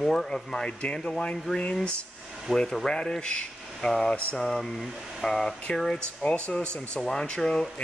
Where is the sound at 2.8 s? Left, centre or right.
Centre.